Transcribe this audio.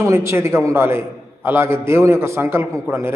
ఇచ్చేదిగా ఉండాలి. అలాగే దేవుని యొక్క సంకల్పం కూడా.